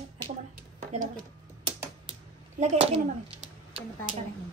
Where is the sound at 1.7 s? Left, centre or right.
Centre.